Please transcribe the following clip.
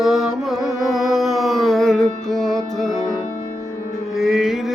আমার কথা ফিরে।